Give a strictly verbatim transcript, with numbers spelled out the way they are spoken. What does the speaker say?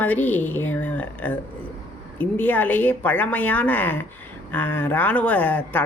மாதிரி இந்தியாவிலேயே பழமையான இராணுவ.